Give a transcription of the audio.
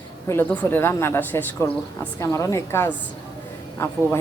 হইলো দুপুরে রান্নাটা শেষ করব। আজকে আমার অনেক কাজ আপু।